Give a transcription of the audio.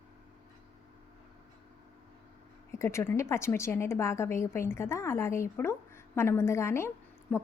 ఇక్కడ చూడండి, పచ్చిమిర్చి అనేది బాగా వేగిపోయింది కదా. అలాగే ఇప్పుడు మనం ముందుగానే